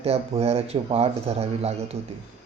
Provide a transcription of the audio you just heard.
त्या भुयाराची वाट धरावी लागत होती.